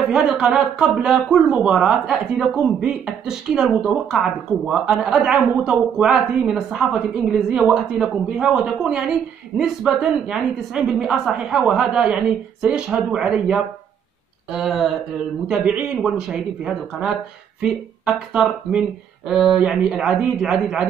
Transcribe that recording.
في هذه القناة قبل كل مباراة أتي لكم بالتشكيلة المتوقعة بقوة. أنا أدعم توقعاتي من الصحافة الإنجليزية وأتي لكم بها، وتكون يعني نسبة يعني 90% صحيحة، وهذا يعني سيشهد علي المتابعين والمشاهدين في هذه القناة في أكثر من يعني العديد العديد العديد.